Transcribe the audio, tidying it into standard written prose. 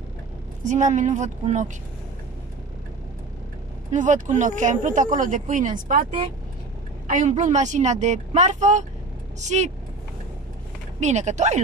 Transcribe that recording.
Zi, mami, nu văd cu un ochi. Nu văd cu un ochi. Ai umplut acolo de pâine în spate, ai umplut mașina de marfă și... Bine că tu ai.